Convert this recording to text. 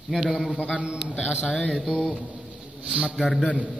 Ini adalah merupakan TA saya, yaitu Smart Garden.